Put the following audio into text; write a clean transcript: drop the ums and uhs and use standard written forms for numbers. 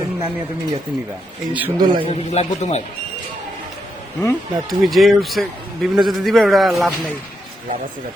না নিয়ে তুমি ইয়াতে নিবা। এই সুন্দর লাগে। লাগবে তোমার। হুম। না, তুমি যে ওয়েবসাইট বিভিন্ন যেতে দিবে ওটা লাভ নাই। লাভ আছে।